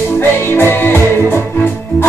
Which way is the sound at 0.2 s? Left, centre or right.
Left.